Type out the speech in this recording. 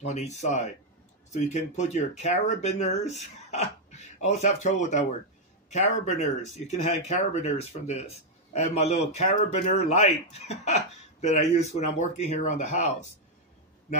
On each side. So you can put your carabiners. I always have trouble with that word. Carabiners. You can hang carabiners from this. I have my little carabiner light that I use when I'm working here around the house.